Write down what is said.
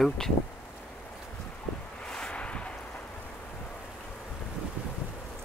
Out.